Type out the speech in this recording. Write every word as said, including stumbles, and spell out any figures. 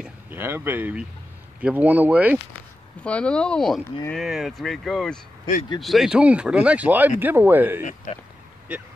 Yeah, baby. Give one away, find another one. Yeah, that's the way it goes. Hey, give Stay tuned for the next live giveaway. Yeah.